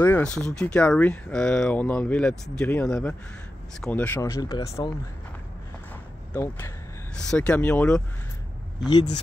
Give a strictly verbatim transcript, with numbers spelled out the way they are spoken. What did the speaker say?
Un Suzuki Carry, euh, on a enlevé la petite grille en avant parce qu'on a changé le Prestone. Donc, ce camion-là, il est disponible.